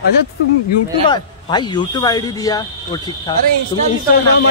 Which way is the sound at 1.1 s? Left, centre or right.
Centre.